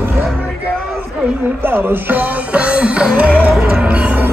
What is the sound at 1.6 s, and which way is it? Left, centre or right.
Music, right.